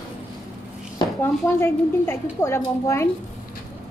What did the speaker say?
Puan-puan, saya gunting tak cukup lah puan-puan.